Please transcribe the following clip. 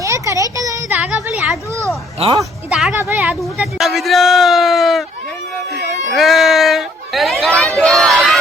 Correct ಇದಾಗ ಬಳಿ ಅದು. ಇದಾಗ ಬಳಿ ಅದು ಊಟ. ಬಿದ್ರು.